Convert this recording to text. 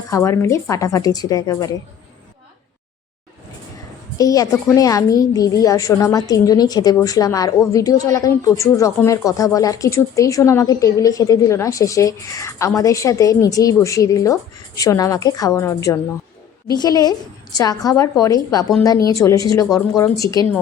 খাবার মিলিয়ে ফাটাফাটি ছিল একেবারে। এই এতক্ষণে আমি, দিদি আর সোনামা তিনজনই খেতে বসলাম। আর ও ভিডিও চলাকালীন প্রচুর রকমের কথা বলে, আর কিছুতেই সোনামাকে টেবিলে খেতে দিল না। শেষে আমাদের সাথে নিচেই বসিয়ে দিল সোনামাকে খাওয়ানোর জন্য। বিকেলে চা খাবার পরেই বাপনদা নিয়ে চলে এসেছিলো গরম গরম চিকেন।